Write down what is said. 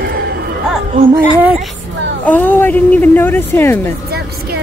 Oh my heck. Oh, I didn't even notice him.